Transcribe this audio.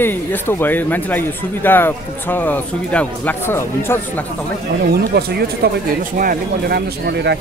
यस्तो भए मान्छेलाई सुविधा पुग्छ, सुविधा लाग्छ, हुन्छ जस्तो लाग्छ तपाईँलाई? होइन, हुनुपर्छ। यो चाहिँ तपाईँको हेर्नुहोस्, उहाँहरूले मैले राम्रोसँगले।